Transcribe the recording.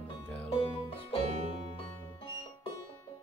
The gallows pole.